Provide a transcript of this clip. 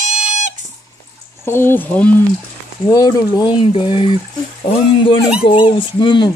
Oh, what a long day. I'm gonna go swim.